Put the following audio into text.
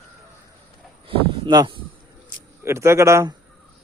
എന്നാ എടുത്തേക്കടാ.